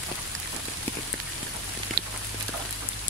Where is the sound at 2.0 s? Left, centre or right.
Right.